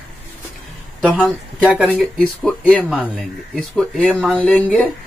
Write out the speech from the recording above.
तो हम क्या करेंगे, इसको ए मान लेंगे, इसको ए मान लेंगे।